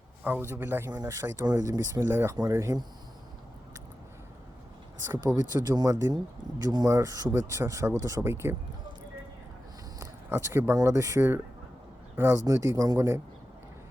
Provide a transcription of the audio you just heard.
আউযুবিল্লাহি মিনাশ শাইতানির রাজিম, বিসমিল্লাহির রহমানির রহিম। আজকে পবিত্র জুম্মার দিন, জুম্মার শুভেচ্ছা, স্বাগত সবাইকে। আজকে বাংলাদেশের রাজনৈতিক অঙ্গনে।